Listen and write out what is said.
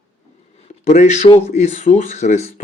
Прийшов Ісус Христос.